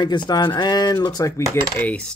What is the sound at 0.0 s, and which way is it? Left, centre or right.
Speech, left.